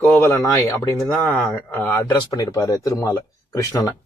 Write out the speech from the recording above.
கோவலனாய் அப்படின்னு தான் அட்ரஸ் பண்ணிருப்பாரு திருமால கிருஷ்ணனை.